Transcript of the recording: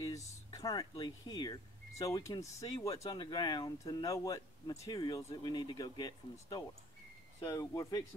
Is currently here, so we can see what's underground to know what materials that we need to go get from the store. So we're fixing